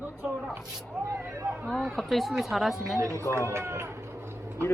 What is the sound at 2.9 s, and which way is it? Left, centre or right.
Speech, right.